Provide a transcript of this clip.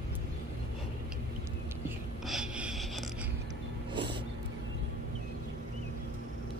(no speech)